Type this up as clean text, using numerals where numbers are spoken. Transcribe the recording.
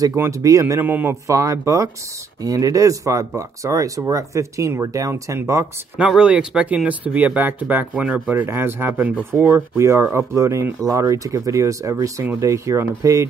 Is it going to be a minimum of $5? And it is $5. All right, so we're at 15. We're down 10 bucks. Not really expecting this to be a back-to-back winner, but it has happened before. We are uploading lottery ticket videos every single day here on the page.